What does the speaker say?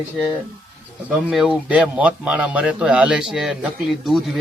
છે, ગમે એવું બે મોત માણા મરે તોય હાલે છે, નકલી દૂધ.